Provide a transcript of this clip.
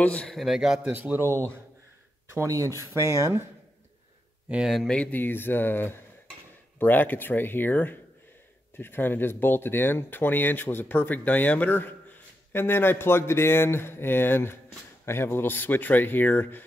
And I got this little 20-inch fan and made these brackets right here to kind of just bolt it in. 20-inch was a perfect diameter. And then I plugged it in, and I have a little switch right here.